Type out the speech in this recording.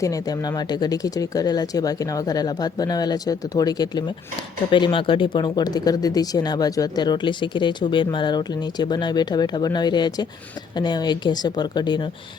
ને તેમના માટે કઢી ખીચડી કરેલા છે, બાકીના વઘારેલા ભાત બનાવેલા છે. તો થોડીક એટલી મેં તપેલીમાં કઢી પણ ઉકળતી કરી દીધી છે અને આ બાજુ અત્યારે રોટલી શેકી રહી છું. બેન મારા રોટલી નીચે બનાવી બેઠા બેઠા બનાવી રહ્યા છે અને એક ગેસ પર કઢીનો.